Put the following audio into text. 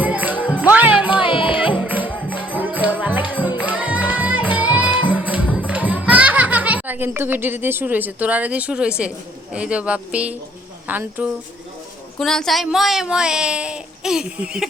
ময়ে ময়ে। কিন্তু ভিডিও দিয়ে শুরু হয়েছে, তোরারে দিয়ে শুরু হয়েছে। এই যে বাপ্পি, আন্টু, কুনাল চাই ময়ে ময়ে।